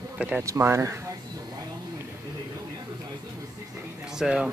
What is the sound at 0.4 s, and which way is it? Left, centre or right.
Speech, right.